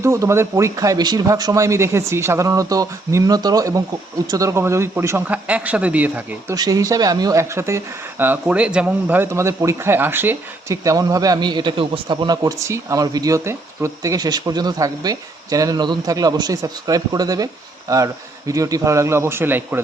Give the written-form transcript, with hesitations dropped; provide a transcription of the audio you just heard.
তোমাদের পরীক্ষায় বেশিরভাগ সময় আমি দেখেছি সাধারণত নিম্নতর এবং উচ্চতর ক্রমযৌগিক পরিসংখ্যা একসাথে দিয়ে থাকে। তো সেই হিসাবে আমিও একসাথে করে যেমনভাবে তোমাদের পরীক্ষায় আসে ঠিক তেমনভাবে আমি এটাকে উপস্থাপনা করছি আমার ভিডিওতে। প্রত্যেকে শেষ পর্যন্ত থাকবে, চ্যানেলে নতুন থাকলে অবশ্যই সাবস্ক্রাইব করে দেবে, আর ভিডিওটি ভালো লাগলে অবশ্যই লাইক করে।